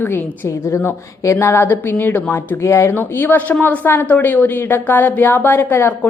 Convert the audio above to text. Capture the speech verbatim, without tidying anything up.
ചെയ്തിരുന്നു. എന്നാൽ അത് പിന്നീട് മാറ്റുകയായിരുന്നു. ഈ വർഷം അവസാനത്തോടെ ഒരു ഇടക്കാല വ്യാപാര കരാർ.